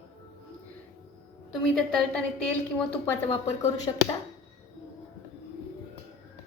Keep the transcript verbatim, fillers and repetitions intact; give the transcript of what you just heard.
तुम्ही इथे तळताना तेल किंवा तुपाचा वापर करू शकता.